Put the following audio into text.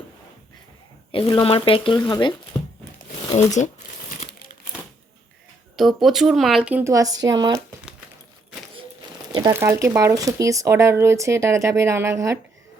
এগুলো আমার প্যাকিং হবে। এই যে, তো প্রচুর মাল কিন্তু আসছে আমার। এটা কালকে 1200 পিস অর্ডার রয়েছে, এটা যাবে রানাঘাট।